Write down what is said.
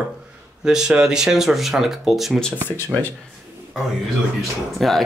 Dus die sensor is waarschijnlijk kapot, dus je moet ze even fixen, mees. Oh, je weet dat ik hier stond. Ja, ik